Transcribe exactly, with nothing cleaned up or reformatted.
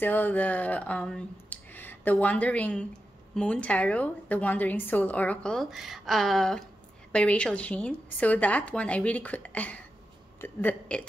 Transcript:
Still the um, the Wandering Moon Tarot, the Wandering Soul Oracle, uh, by Rachel Jean. So that one I really could, the, it.